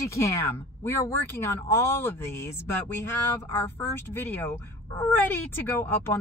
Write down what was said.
Digicam. We are working on all of these, but we have our first video ready to go up on